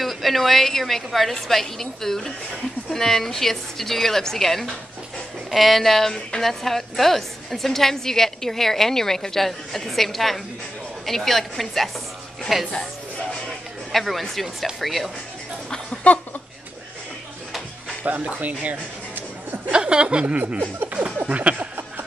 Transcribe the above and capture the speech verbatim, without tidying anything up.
Annoy your makeup artist by eating food, and then she has to do your lips again. And, um, and that's how it goes. And sometimes you get your hair and your makeup done at the same time. And you feel like a princess because everyone's doing stuff for you. But I'm the queen here.